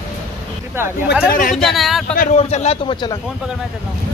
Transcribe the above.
अरे रुक जाना यार, पकड़ रोड चल रहा है, तू मत चला। फोन पकड़, मैं चल रहा हूँ।